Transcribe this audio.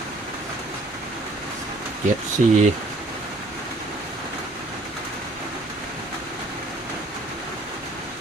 74